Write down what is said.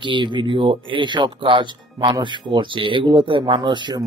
Video এইসব কাজ মানুষ করছে। এগুলোতে মানুষ।